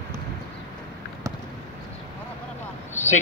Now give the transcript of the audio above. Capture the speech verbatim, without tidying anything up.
Six.